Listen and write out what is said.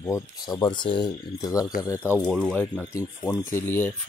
बहुत सब्र से इंतज़ार कर रहा था world wide nothing phone के लिए।